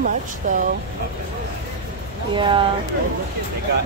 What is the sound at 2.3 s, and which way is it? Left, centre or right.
Speech, centre.